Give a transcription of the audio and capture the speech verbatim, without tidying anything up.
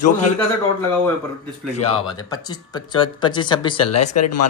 जो कि हल्का सा डॉट लगा हुआ है पर डिस्प्ले के ऊपर। क्या बात है, पच्चीस पच्चीस छब्बीस चल रहा है इसका रेट।